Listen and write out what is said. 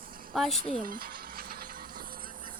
Başlayayım.